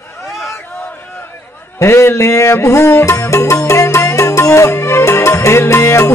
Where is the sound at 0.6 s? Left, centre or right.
Left.